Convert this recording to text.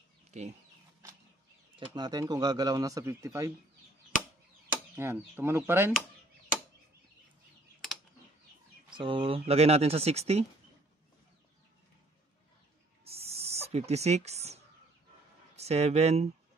Okay. Check natin kung gagalaw na sa 55. Ayan, tumunog pa rin. So, lagay natin sa 60. 56, 7,